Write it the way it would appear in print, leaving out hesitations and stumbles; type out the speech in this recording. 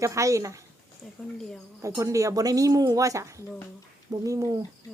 กับไผนะ? ไปคนเดียว. ไปคนเดียว บ่ได้มีหมู่บ่ซะ? บ่. บ่มีหมู่.